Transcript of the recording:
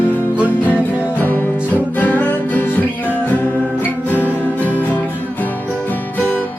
คนงี่เง่าเท่านั้นที่ชนะ